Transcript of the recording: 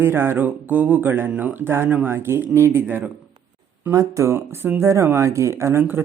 ಸಾವಿರಾರು ಗೋವುಗಳನ್ನು ದಾನವಾಗಿ ನೀಡಿದರು ಮತ್ತು ಸುಂದರವಾಗಿ ಅಲಂಕೃತ.